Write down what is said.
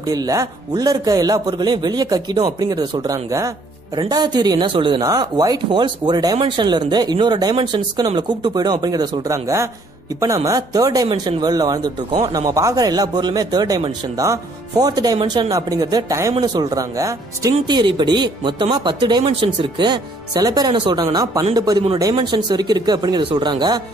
அப்படி இல்ல, உள்ள இருக்க எல்லா பொருட்களையும் வெளியே கக்கிடும் அப்படிங்கறத சொல்றாங்க. ரெண்டாவது தியரி என்ன சொல்லுதுன்னா, ஒயிட் ஹோல்ஸ் ஒரு டைமென்ஷன்ல இருந்து இன்னொரு டைமென்ஷன்ஸ்க்கு நம்மள கூப்பிட்டு போயிடும் அப்படிங்கறத சொல்றாங்க. இப்ப நம்ம தேர்ட் டைமென்ஷன் வேர்ல்ட்ல வாழ்ந்துட்டு இருக்கோம். நம்ம பாக்குற எல்லா பொருளுமே தேர்ட் டைமென்ஷன் தான். ஃபோர்த் டைமென்ஷன் அப்படிங்கிறது டைம்னு சொல்றாங்க. ஸ்ட்ரிங் தியரி படி மொத்தமா 10 டைமென்ஷன்ஸ் இருக்கு. சில பேர் என்ன சொல்றாங்கன்னா 12 13 டைமென்ஷன்ஸ் வரைக்கும் இருக்கு அப்படிங்கறத சொல்றாங்க.